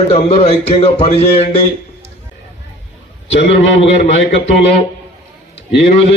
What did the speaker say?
అందరూ ఐక్యంగా పనిచేయండి. చంద్రబాబు గారి నాయకత్వంలో ఈ రోజే.